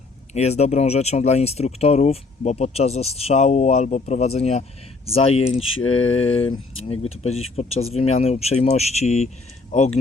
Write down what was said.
Jest dobrą rzeczą dla instruktorów, bo podczas ostrzału albo prowadzenia zajęć, jakby to powiedzieć, podczas wymiany uprzejmości ognia.